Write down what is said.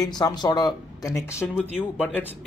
Some sort of connection with you, but it's